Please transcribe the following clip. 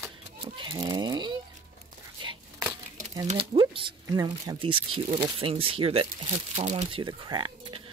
Okay. Okay. And then, whoops. And then we have these cute little things here that have fallen through the crack.